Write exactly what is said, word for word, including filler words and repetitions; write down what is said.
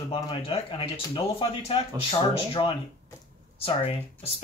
The bottom of my deck, and I get to nullify the attack, A soul? charge, draw, and... Sorry, a